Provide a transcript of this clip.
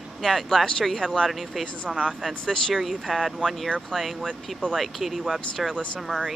Now, last year you had a lot of new faces on offense. This year you've had 1 year playing with people like Katie Webster, Alyssa Murray.